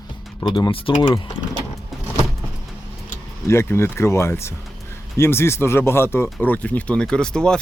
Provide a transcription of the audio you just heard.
Продемонструю, як він відкривається. Їм, звісно, вже багато років ніхто не користувався.